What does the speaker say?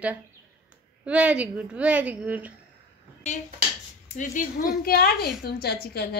Very good, very good. Riddhi घूम के आ गई तुम चाची का घर।